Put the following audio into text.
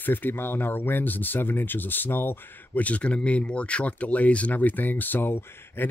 50-mile-an-hour winds and 7 inches of snow, which is going to mean more truck delays and everything. So, and